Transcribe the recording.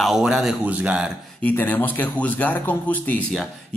Hora de juzgar y tenemos que juzgar con justicia.